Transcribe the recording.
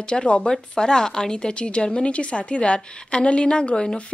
Robert Farah आणि त्याची जर्मनीची साथीदार ॲनालिना ग्रोयनोफिट.